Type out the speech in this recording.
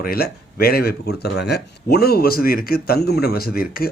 முறையில் வேலைவாய்ப்பு கொடுத்துட்றாங்க. உணவு வசதி இருக்குது, தங்குமிடம் வசதி இருக்குது.